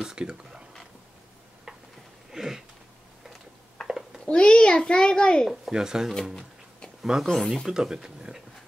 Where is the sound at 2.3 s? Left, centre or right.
Centre.